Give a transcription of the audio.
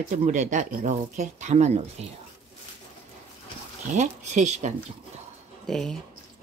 물에다 이렇게 담아 놓으세요. 이렇게 3시간 정도. 네.